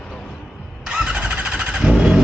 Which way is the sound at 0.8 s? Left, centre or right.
Centre.